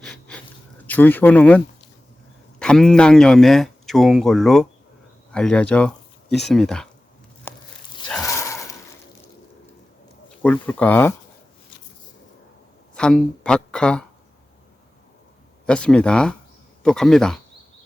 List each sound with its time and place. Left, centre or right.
0.0 s wheeze: centre
0.9 s speech: centre
7.5 s a sound: centre
10.4 s speech: centre
12.9 s speech: centre
15.6 s speech: centre